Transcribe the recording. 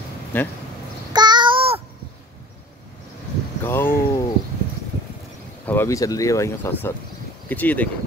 हैं? काओ। हवा भी चल रही है भाइयों साथ साथ। किची ये देखिए।